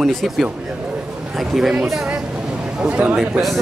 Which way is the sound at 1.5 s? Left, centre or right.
Centre.